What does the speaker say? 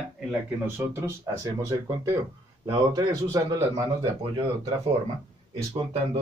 En la que nosotros hacemos el conteo. La otra es usando las manos de apoyo de otra forma, es contando.